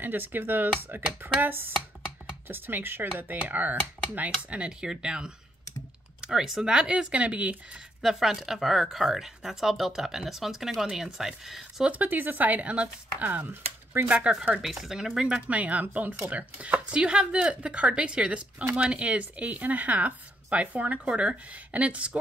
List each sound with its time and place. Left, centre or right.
0.0 s speech: right
8.0 s speech: centre
11.8 s speech: right
12.7 s speech: centre
13.3 s speech: right
14.6 s speech: centre
15.4 s speech: right